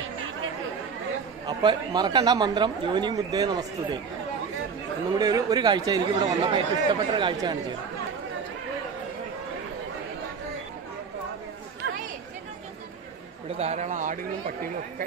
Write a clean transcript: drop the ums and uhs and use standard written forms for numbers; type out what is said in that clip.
അപ്പൊ മറക്കണ്ട മന്ത്രം യോനി മുദ്ദേ നമസ്തുതേ. ഒന്നും കൂടി ഒരു കാഴ്ച എനിക്കിവിടെ വന്നപ്പോൾ ഏറ്റവും ഇഷ്ടപ്പെട്ട ഒരു കാഴ്ച കാണിച്ചത്. ഇവിടെ ധാരാളം ആടുകളും പട്ടികളും ഒക്കെ.